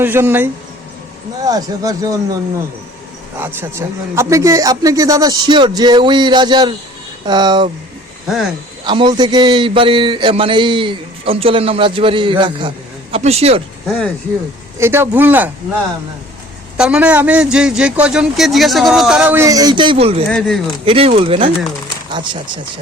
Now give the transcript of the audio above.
মানুষজন নাই? না, আশেপাশে অন্য অন্য লোক। আচ্ছা আচ্ছা, আপনি কি দাদা শিওর যে ওই রাজার হ্যাঁ। আমল থেকে এই বাড়ির মানে এই অঞ্চলের নাম রাজবাড়ি রাখা? আপনি শিওর? হ্যাঁ, শিওর। এটা ভুল না? না না। তার মানে আমি যে যে কজনকে জিজ্ঞাসা করবো তারা ওই এইটাই বলবে? এটাই বলবে। এটাই বলবে না? এটাই বলবে। আচ্ছা আচ্ছা আচ্ছা।